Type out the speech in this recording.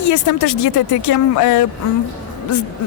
Jestem też dietetykiem.